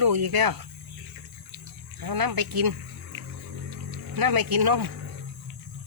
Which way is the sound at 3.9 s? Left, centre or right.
Right.